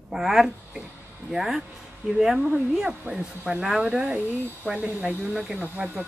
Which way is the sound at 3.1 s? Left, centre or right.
Centre.